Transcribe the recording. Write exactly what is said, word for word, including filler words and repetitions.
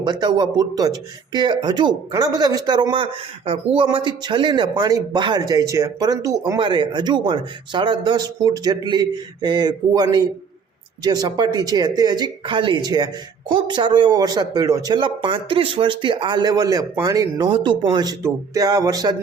બતાવવા પૂરતો જ કે હજુ ઘણા બધા વિસ્તારોમાં અ, કૂવામાંથી છલીને પાણી બહાર જાય છે, પરંતુ અમારે હજુ પણ સાડા દસ ફૂટ જેટલી એ, કૂવાની જે સપાટી છે તે હજી ખાલી છે. ખૂબ સારો એવો વરસાદ પડ્યો. છેલ્લા પાંત્રીસ વર્ષથી આ લેવલે પાણી નહોતું પહોંચતું, તે આ વરસાદ.